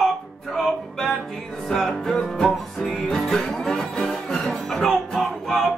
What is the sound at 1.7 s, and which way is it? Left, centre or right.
Music, centre.